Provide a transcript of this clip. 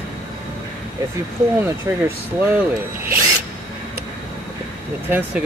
If you pull on the trigger slowly, it tends to